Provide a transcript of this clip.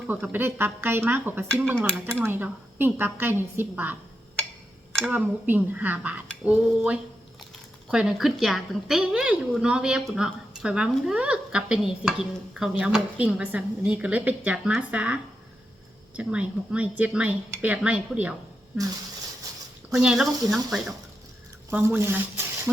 ข้อยก็ไปได้ตับไก่มาข้อยก็ซิมเบิ่งแล้วล่ะจักหน่อยดอกปิ้งตับไก่นี่10 บาท แต่ว่าหมูปิ้ง5 บาท โอ้ย ข่อยน่ะคิดอยากตั้งแต่อยู่นอร์เวย์พุ่นเนาะข่อยว่ามึงเด้อกลับไปนี่สิกินข้าวเหนียวหมูปิ้งว่าซั่นวันนี้ก็เลยไปจัดมาซะ จักไม้หกไม้เจ็ดไม้แปดไม้ผู้เดียว พ่อใหญ่เราบ่กินน้ำข่อยดอก ของหมูนี่นะ